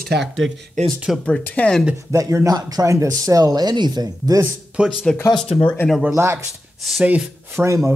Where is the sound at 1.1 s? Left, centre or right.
Centre.